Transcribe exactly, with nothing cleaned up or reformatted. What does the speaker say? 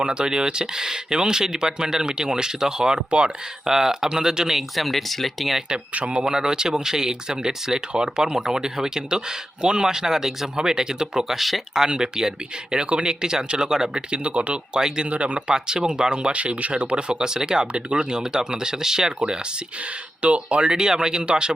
তৈরি হয়েছে এবং সেই ডিপার্টমেন্টাল মিটিং অনুষ্ঠিত হওয়ার পর আহ, আপনাদের জন্য এক্সাম ডেট সিলেক্টিংয়ের একটা সম্ভাবনা রয়েছে এবং সেই exam date select হওয়ার পর মোটামুটিভাবে কিন্তু কোন মাস নাগাদ এক্সাম হবে, এটা কিন্তু প্রকাশ্যে আনবে পিআরবি। এরকমই একটি চাঞ্চল্যকর আপডেট কিন্তু গত কয়েকদিন ধরে আমরা পাচ্ছি এবং বারংবার সেই বিষয়ের উপরে ফোকাস রেখে আপডেটগুলো নিয়মিত আপনাদের সাথে শেয়ার করে আসছি। তো অলরেডি আমরা কিন্তু আশা।